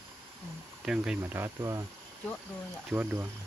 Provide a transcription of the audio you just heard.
Tej nqig mam rov tuaj cuab dua.